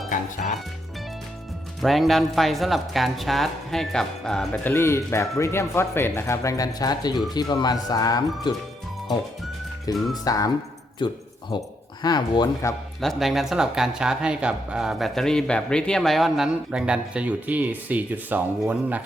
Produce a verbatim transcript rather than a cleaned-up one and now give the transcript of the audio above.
การชาร์จ แรงดันไฟสำหรับการชาร์จให้กับอ่าแบตเตอรี่แบบลิเธียมฟอสเฟตนะครับ แรงดันชาร์จจะอยู่ที่ประมาณ สามจุดหก ถึง สามจุดหกห้า โวลต์ครับ และแรงดันสำหรับการชาร์จให้กับอ่าแบตเตอรี่แบบลิเธียมไอออนนั้น แรงดันจะอยู่ที่ สี่จุดสอง โวลต์นะ